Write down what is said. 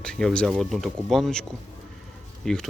Я взяв одну таку баночку. Їх тут.